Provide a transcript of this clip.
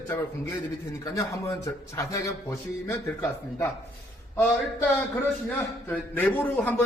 직접을 공개해 드릴 테니까요. 한번 자세하게 보시면 될 것 같습니다. 일단 그러시면 내부로 한번.